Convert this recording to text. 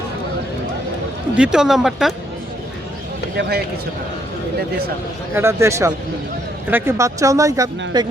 দ্বিতীয় নাম্বারটা? এটা ভাইয়া কিছু না, এটা দেশাল। এটা দেশাল। এটা কি বাচ্চাও নাই?